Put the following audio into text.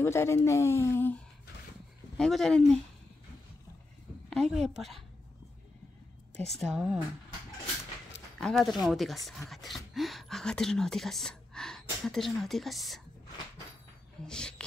아이고 잘했네. 아이고 잘했네. 아이고 예뻐라. 됐어. 아가들은 어디 갔어? 아가들은 어디 갔어? 아가들은 어디 갔어?